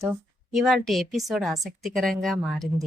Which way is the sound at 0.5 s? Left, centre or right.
Centre.